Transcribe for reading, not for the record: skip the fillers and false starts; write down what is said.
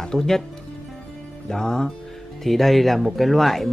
Tốt nhất. Đó, thì đây là một cái loại.